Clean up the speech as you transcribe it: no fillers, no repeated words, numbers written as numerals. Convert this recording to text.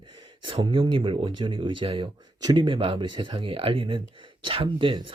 성령님을 온전히 의지하여 주님의 마음을 세상에 알리는 참된